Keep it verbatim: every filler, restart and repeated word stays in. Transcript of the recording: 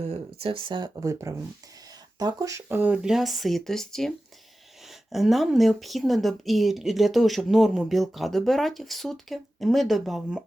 Це все виправимо. Також для ситості нам необхідно, і для того, щоб норму білка добирати в сутки, ми додамо.